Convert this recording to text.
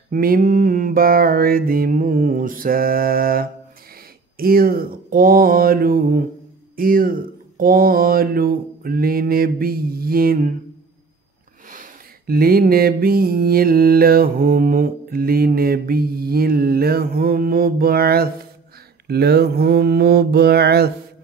മിൻ ബഅദി മൂസ ഇദ് ഖാലു لنبي لهم ابعث.